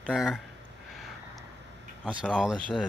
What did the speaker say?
There. That's what all this is.